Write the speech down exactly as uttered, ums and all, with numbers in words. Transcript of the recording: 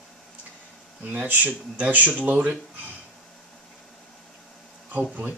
And that should that should load it, hopefully.